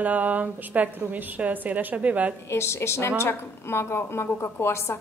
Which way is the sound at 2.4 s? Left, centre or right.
Left.